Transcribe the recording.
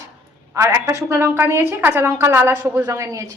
আর একটা শুকনো লঙ্কা নিয়েছি, কাঁচা লঙ্কা লাল আর সবুজ রঙের নিয়েছি।